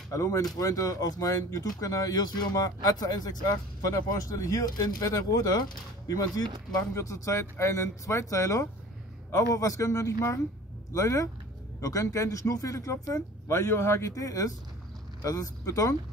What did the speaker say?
Hallo meine Freunde auf meinem YouTube-Kanal, hier ist wieder mal Atze168 von der Baustelle hier in Wetterode. Wie man sieht, machen wir zurzeit einen Zweizeiler. Aber was können wir nicht machen? Leute, wir können keine Schnurfäde klopfen, weil hier HGT ist. Das ist Beton.